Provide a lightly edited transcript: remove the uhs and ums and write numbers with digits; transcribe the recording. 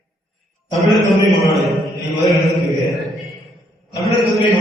தமிழர் தொன்மை மாநாடு. நீங்க முதல்ல நடந்துட்டு தமிழர் தொன்மை.